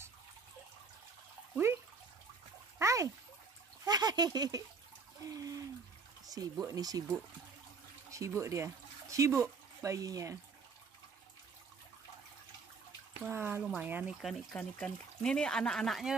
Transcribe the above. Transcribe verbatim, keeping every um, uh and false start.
Wih. Hai. Hai. Sibuk nih, sibuk. Sibuk dia. Sibuk bayinya. Wah, lumayan ikan, ikan, ikan. Ini nih anak-anaknya.